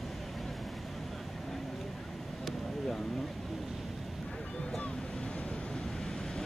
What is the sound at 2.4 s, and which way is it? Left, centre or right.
Vehicle, centre.